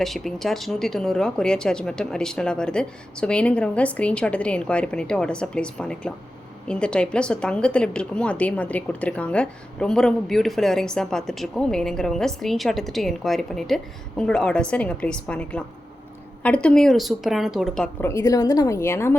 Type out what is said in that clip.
Shipping charge 190 ரூபா, courier charge மட்டும் அடிஷ்னலாக வருது. ஸோ வேணுங்கிறவங்க ஸ்க்ரீன்ஷாட் எடுத்துகிட்டு என்கொயரி பண்ணிவிட்டு ஆர்டர்ஸை ப்ளேஸ் பண்ணிக்கலாம். இந்த டைப்பில் ஸோ தங்கத்தில் எப்படி இருக்குமோ அதே மாதிரி கொடுத்துருக்காங்க. ரொம்ப ரொம்ப பியூட்டிஃபுல் இயரிங்ஸ் தான் பார்த்துட்ருக்கோம். வேணுங்கிறவங்க ஸ்க்ரீன்ஷாட் எடுத்துகிட்டு என்கொயரி பண்ணிவிட்டு உங்களோட ஆர்டர்ஸை நீங்கள் ப்ளேஸ் பண்ணிக்கலாம். அடுத்துமே ஒரு சூப்பரான தோடு பார்க்க போகிறோம். இதில் வந்து நம்ம எனாமல்.